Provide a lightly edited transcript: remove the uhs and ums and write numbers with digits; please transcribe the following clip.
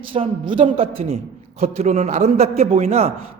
칠한 무덤 같으니 겉으로는 아름답게 보이나.